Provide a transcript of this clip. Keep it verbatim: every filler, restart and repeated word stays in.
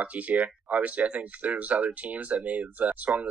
Here. Obviously, I think there's other teams that may have uh, swung the